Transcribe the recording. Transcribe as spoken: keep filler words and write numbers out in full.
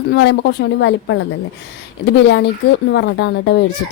എന്ന് പറയുമ്പോൾ കുറച്ചും കൂടി വലിപ്പമുള്ളതല്ലേ. ഇത് ബിരിയാണിക്ക് എന്ന് പറഞ്ഞിട്ടാണ് കേട്ടോ മേടിച്ചിട്ടുള്ളത്.